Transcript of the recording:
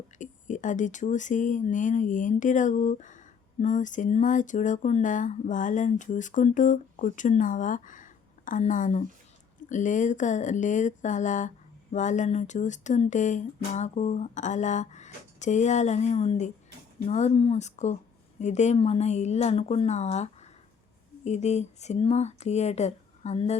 అది చూసి నేను ఏంటి రఘూ! నువ్వు సినిమా చూడకుండా వాళ్ళను చూసుకుంటూ కూర్చున్నావ్? అన్నాను. లేదు కళా! వాళ్ళను చూస్తుంటే నాకూ అలా చెయ్యాలని ఉంది. నోర్మూసుకో. ఇదేం మన ఇల్లనుకున్నావా? ఇది సినిమా థియేటర్. అందరూ.